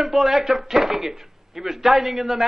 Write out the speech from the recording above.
Simple act of taking it. He was dining in the